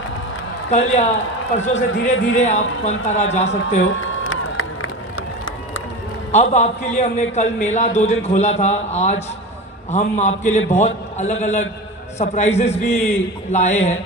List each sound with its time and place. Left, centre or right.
0.7 s a man's voice: left
3.8 s a sound: left
6.3 s a man's voice: left